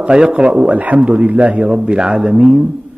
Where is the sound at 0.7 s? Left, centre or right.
Right.